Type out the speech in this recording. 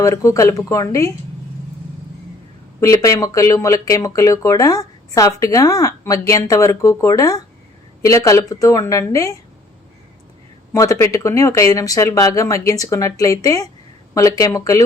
వరకు కలుపుకోండి. ఉల్లిపాయ ముక్కలు, ములక్కాయ ముక్కలు కూడా సాఫ్ట్గా మగ్గేంత వరకు కూడా ఇలా కలుపుతూ ఉండండి. మూత పెట్టుకుని ఒక 5 నిమిషాలు బాగా మగ్గించుకున్నట్లయితే ములక్కాయ ముక్కలు,